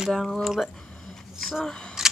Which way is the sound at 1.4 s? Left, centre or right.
Centre.